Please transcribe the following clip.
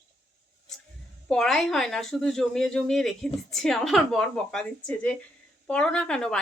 পরাই হয় না, শুধু জমিয়ে জমিয়ে রেখে দিচ্ছি। আমার বর বকা দিচ্ছে যে পরো না কেন।